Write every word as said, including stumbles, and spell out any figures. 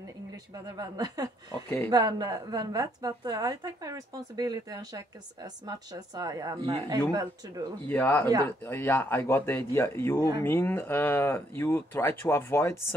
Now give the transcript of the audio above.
English better than Okay. than uh, than that. But uh, I take my responsibility and check as, as much as I am uh, You- you- able to do. Yeah. Yeah, under- yeah, I got the idea. You Yeah. mean uh, you try to avoid.